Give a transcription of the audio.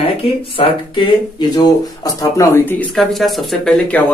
है कि सार्क के ये जो स्थापना हुई थी इसका विचार सबसे पहले क्या हुआ?